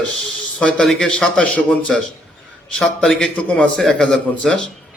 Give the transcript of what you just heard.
6 তারিখে 2750, 7 তারিখে একটু কম আছে 1050।